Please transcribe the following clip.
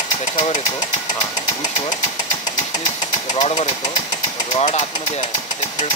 त्याच्यावर येतो. बुशवर, बुशनी रॉडवर येतो, रॉड आतमध्ये आहे ते थ्रेड.